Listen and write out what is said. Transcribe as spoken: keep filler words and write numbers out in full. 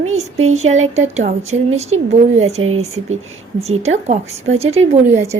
আমি স্পেশাল একটা টক ঝাল মিষ্টি বড়ি আচারের রেসিপি, যেটা কক্সবাজারের বড়ি আচার।